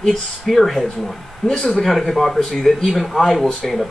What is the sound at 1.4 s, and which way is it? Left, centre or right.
Speech, centre.